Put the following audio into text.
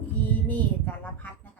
อีนี่สารพัดนะคะ